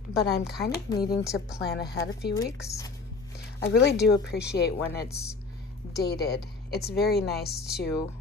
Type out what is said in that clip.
But I'm kind of needing to plan ahead a few weeks. I really do appreciate when it's dated. It's very nice to